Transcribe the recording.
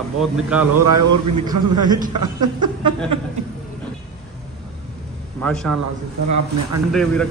बहुत निकाल हो रहा है, और भी निकालना है क्या? माशाअल्लाह से सर आपने अंडे भी रख।